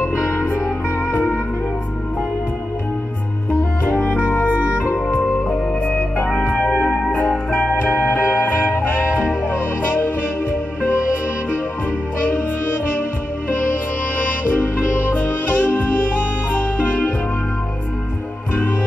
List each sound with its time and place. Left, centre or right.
1.1 s music: left
3.8 s music: left
4.3 s music: left
4.6 s music: right
4.9 s music: left
6.3 s organ: left
7.2 s music: left
8.7 s music: left
15.0 s music: left